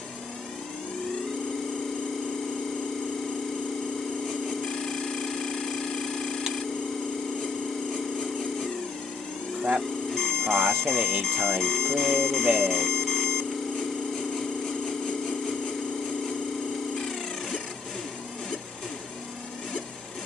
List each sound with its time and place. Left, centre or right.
4.5 s a sound: centre
10.1 s speech: centre
12.5 s alarm clock: centre
15.0 s engine: centre